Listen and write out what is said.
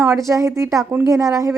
Not जी आहे ती टाकून घेणार आहे.